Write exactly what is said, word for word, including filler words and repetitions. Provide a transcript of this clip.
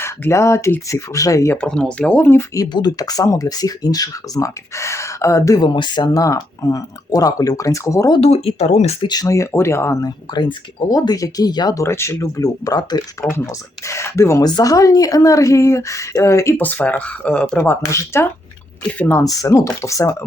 Для тільців вже є прогноз для овнів і будуть так само для всіх інших знаків. Е, Дивимося на м, оракулі українського роду і таро містичної Оріани, українські колоди, які я, до речі, люблю брати в прогнози. Дивимось загальні енергії е, і по сферах е, приватне життя і фінанси, ну, тобто все.